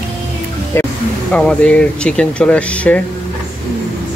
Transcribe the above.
আমাদের চিকেন চলে আসছে।